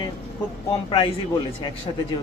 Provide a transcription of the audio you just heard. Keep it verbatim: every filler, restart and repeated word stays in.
খুব কম প্রাইসই বলেছে একসাথে যেহেতু।